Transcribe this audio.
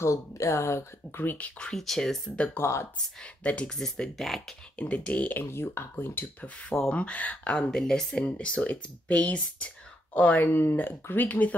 Greek creatures, the gods that existed back in the day, and you are going to perform the lesson. So it's based on Greek mythology.